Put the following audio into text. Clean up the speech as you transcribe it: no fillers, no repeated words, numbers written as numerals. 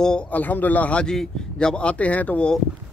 अल्हम्दुलिल्लाह हाजी जब आते हैं तो वो।